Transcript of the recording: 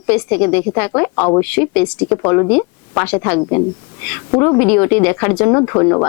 Page থেকে দেখে থাকলে অবশ্যই পেজটিকে ফলো দিয়ে পাশে থাকবেন। পুরো ভিডিওটি দেখার জন্য ধন্যবাদ।